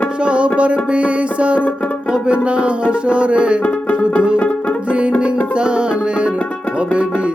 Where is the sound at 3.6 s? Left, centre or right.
Left.